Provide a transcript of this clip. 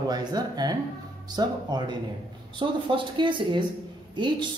Supervisor and subordinate. So the first case is each